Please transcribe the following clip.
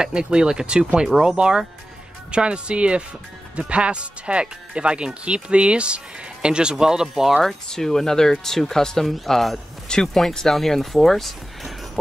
Technically like a 2-point roll bar. I'm trying to see if the PassTech, if I can keep these and just weld a bar to another two custom 2 points down here in the floors.